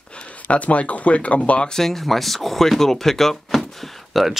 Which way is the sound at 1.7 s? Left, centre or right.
Centre.